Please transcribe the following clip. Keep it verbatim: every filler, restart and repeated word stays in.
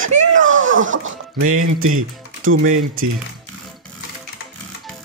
No! Menti, tu menti.